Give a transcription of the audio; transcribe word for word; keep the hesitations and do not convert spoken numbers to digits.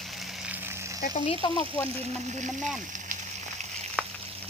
แต่ตรงนี้ต้องมาพรวนดินมันดินมันแน่น